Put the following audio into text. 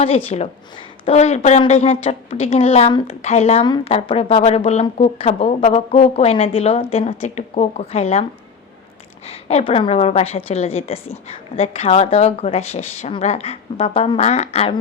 মজাই ছিল। তো এরপরে আমরা এখানে চটপটি কিনলাম, খাইলাম। তারপরে বাবারে বললাম কোক খাবো, বাবা কোকও এনে দিল। দেন হচ্ছে একটু কোকও খাইলাম। এরপর আমরা আবার বাসায় চলে যেতেছি। ওদের খাওয়া দাওয়া ঘোরা শেষ। আমরা বাবা মা আর।